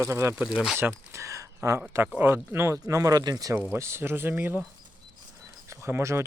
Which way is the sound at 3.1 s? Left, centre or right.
Right.